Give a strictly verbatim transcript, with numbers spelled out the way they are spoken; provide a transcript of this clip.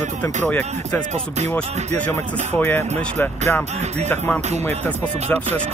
Tu ten projekt, w ten sposób miłość, wiesz, ziomek, co jest twoje, myślę, gram, w bitach mam tłumy, w ten sposób zawsze.